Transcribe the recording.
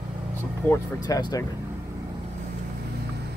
Some ports for testing.